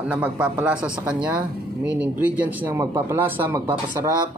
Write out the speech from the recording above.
Na magpapalasa sa kanya, main ingredients ng magpapalasa, magpapasarap.